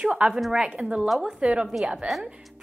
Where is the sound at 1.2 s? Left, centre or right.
Right.